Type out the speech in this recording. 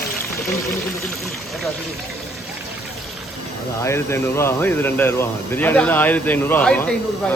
அது 1500 ரூபா ஆகும், இது 2000 ரூபா ஆகும். பிரியாணி தான் 1500 ரூபா ஆகும்.